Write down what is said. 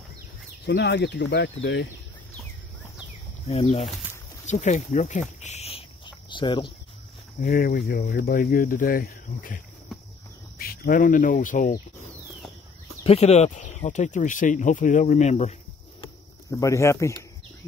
So now I get to go back today. And it's okay. You're okay. Shh. Settle. There we go. Everybody good today? Okay. Right on the nose hole. Pick it up. I'll take the receipt and hopefully they'll remember. Everybody happy?